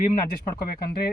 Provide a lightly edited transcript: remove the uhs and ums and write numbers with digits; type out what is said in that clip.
ಬೀಮ್ನ adjust ಮಾಡ್ಕೋಬೇಕಂದ್ರೆ.